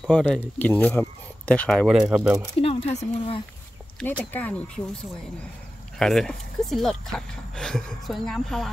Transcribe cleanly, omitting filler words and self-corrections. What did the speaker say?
พอได้กินอยู่ครับ แต่ขายบ่ได้ครับแบบนี้ พี่น้อง ถ้าสมมุติว่าในตะกร้านี่ผิวสวยนะ ขายได้ คือสิเลิศคักค่ะ สวยงามพระร